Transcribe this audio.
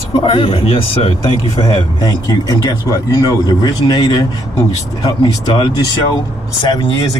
Yes, sir. Thank you for having me. Thank you. And guess what? You know, the originator who helped me start the show 7 years